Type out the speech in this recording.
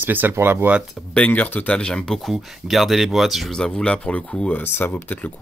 Spécial pour la boîte, banger total, j'aime beaucoup. Gardez les boîtes, je vous avoue là pour le coup, ça vaut peut-être le coup.